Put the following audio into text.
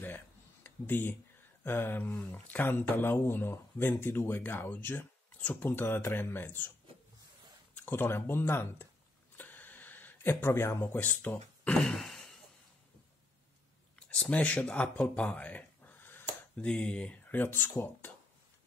Di Kanthal 1 22 gauge su punta da 3,5, cotone abbondante, e proviamo questo Smashed Apple Pie di Riot Squad.